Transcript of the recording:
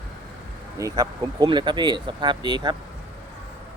นี่ครับคุ้มๆเลยครับพี่สภาพดีครับ